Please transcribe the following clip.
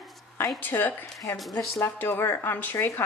I have this leftover cherry.